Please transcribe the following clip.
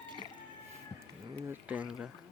ট্যাংরা।